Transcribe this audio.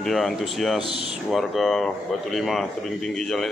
Dia antusias warga Batu Lima Tebing Tinggi Jalan.